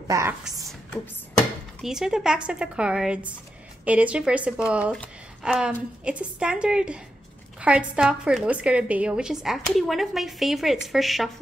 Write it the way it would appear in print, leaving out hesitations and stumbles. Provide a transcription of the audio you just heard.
Backs. Oops. These are the backs of the cards. It is reversible. It's a standard cardstock for Lo Scarabeo, which is actually one of my favorites for